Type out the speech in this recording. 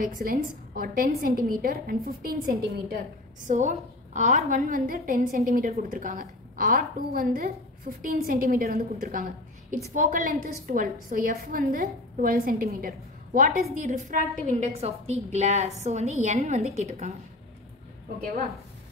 Lens are 10 centimeter and 15 centimeter. So R1 வந்து 10 centimeter கொடுத்துருக்காங்க, R2 வந்து 15 centimeter வந்து கொடுத்துருக்காங்க. Its focal length is 12. So F வந்து 12 centimeter. What is the refractive index of the glass? So வந்து n வந்து கேட்டிருக்காங்க. ஓகேவா?